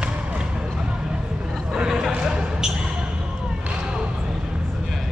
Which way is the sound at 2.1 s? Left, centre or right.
Right.